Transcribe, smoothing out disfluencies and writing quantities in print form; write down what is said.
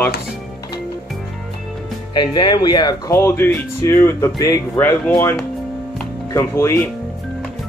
And then we have Call of Duty 2, the big red one, complete.